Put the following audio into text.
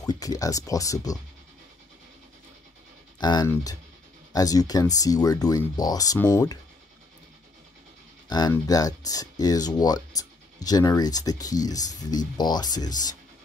quickly as possible. And as you can see, we're doing boss mode, and that is what generates the keys, the bosses.